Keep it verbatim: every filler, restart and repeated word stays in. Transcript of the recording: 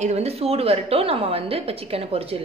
இது வந்து சூடு வரட்டும். நம்ம வந்து இப்போ சிக்கனை பொரிச்சிடலாம்.